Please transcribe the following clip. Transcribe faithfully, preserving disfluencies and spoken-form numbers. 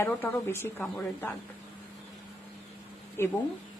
তেরোটারও বেশি কামড়ের দাগ এবং।